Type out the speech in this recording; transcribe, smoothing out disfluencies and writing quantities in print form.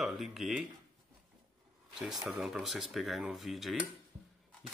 Ó, liguei. Não sei se tá dando pra vocês pegarem no vídeo aí. E